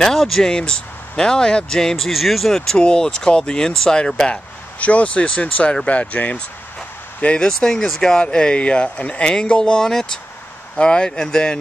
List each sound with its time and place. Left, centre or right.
0.0 s speech: centre
0.6 s speech: centre
4.3 s speech: left
7.4 s speech: centre